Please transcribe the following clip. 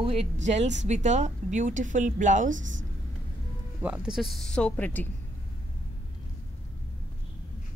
It gels with a beautiful blouse. Wow, this is so pretty.